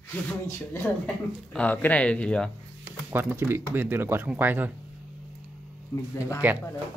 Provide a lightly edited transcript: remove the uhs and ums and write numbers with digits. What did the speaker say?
Mình sửa rất là nhanh. Cái này thì quạt nó chỉ bị hiện tượng là quạt không quay thôi. Mình bị kẹt.